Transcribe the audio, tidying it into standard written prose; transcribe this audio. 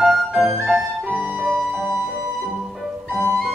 (no speech)